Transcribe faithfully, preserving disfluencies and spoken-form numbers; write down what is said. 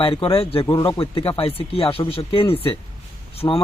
বাইর করে যে গরুটা কই থেকে পাইছে, কি আসল বিষয়, কে নিছে। সোনামুড়া।